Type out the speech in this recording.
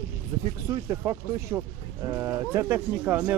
Зафіксуйте факт того, що ця техніка не